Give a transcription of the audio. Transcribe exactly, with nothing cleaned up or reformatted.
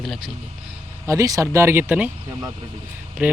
లక్షలకి. అది సర్దార్ గిత్తని. ప్రేమ్నాథ్ రెడ్డి. ప్రేమ.